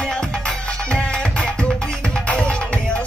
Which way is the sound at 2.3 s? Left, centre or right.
Centre.